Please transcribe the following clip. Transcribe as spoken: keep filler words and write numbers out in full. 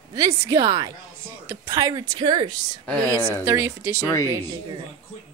This guy, the Pirate's Curse. It's the thirtieth edition of Gravedigger.